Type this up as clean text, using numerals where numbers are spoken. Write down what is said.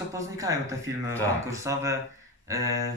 To poznikają te filmy konkursowe.